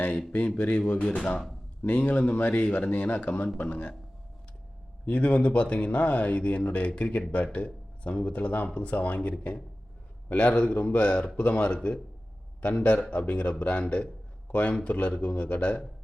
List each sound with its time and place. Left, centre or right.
0.3 s speech: left
5.0 s speech: left